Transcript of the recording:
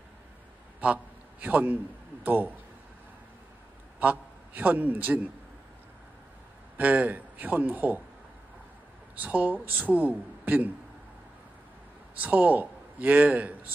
박현도, 박현진, 배현호, 서수빈, 서예수.